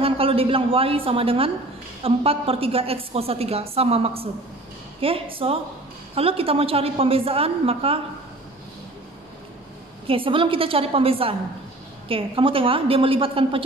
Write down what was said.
Dengan kalau dia bilang Y sama dengan 4/3 X kuasa 3, sama maksud. Okey, so kalau kita mau cari pembezaan, maka okey, sebelum kita cari pembezaan, okey, kamu tengok dia melibatkan.